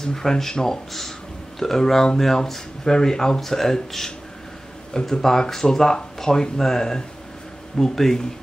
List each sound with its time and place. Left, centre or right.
0.0 s speech: centre
4.9 s speech: centre